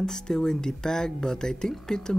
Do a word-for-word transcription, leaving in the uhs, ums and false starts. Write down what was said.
Still in the pack, but I think Peter.